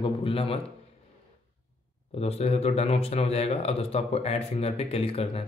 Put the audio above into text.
को भूलना मत। तो दोस्तों ऐसे तो डन ऑप्शन हो जाएगा। अब दोस्तों आपको ऐड फिंगर पे क्लिक करना है।